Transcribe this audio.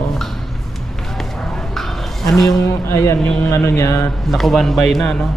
Ano yung, ayan, yung ano niya, naka one by na, no?